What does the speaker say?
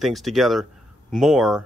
Things together more.